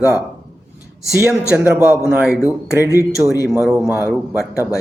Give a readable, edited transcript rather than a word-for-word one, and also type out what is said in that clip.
CM Chandrababu Naidu credit చోరీ మరోమారు.